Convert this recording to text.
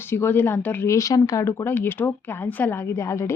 ಸಿಗೋದಿಲ್ಲ ಅಂತ ration card ಕೂಡ ಎಷ್ಟೋ ಕ್ಯಾನ್ಸಲ್ ಆಗಿದೆ ಆಲ್ರೆಡಿ.